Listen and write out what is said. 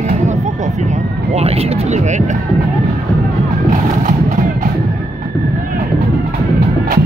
Fuck off, you man. Why? Right?